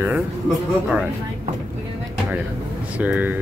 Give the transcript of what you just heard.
Alright. Oh yeah. So.